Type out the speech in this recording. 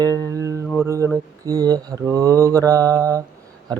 முருகனுக்கு அரோகரா.